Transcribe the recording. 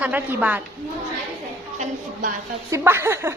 คันละกี่บาท คัน 10 บาทครับ 10 บาท